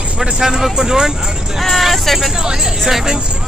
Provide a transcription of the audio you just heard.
Bain taitneamh as Bundoran? Surfing. Surfing?